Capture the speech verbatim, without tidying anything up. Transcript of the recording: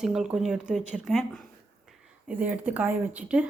கொஞ்சம் எடுத்து வச்சுருக்கேன். இதை எடுத்து காய வச்சுட்டு.